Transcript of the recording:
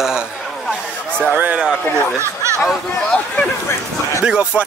See, I really come out there. Big up Fat.